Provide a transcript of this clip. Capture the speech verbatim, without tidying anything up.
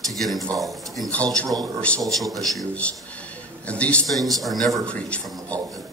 to get involved in cultural or social issues. And these things are never preached from the pulpit.